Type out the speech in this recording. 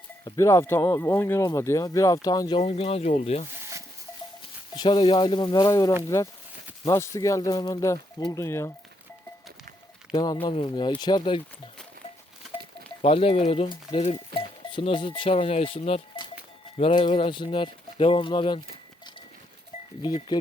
Bir hafta 10 gün olmadı ya. Bir hafta anca 10 gün anca oldu ya. Dışarıda yaylımı merayı öğrendiler. Nasıl geldi hemen de buldun ya. Ben anlamıyorum ya. İçeride balya veriyordum. Dedim sınırsız dışarıdan yaysınlar. Merayı öğrensinler. Devamlı ben gidip geliyorum.